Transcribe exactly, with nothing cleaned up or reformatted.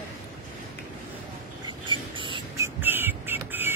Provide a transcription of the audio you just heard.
(no speech)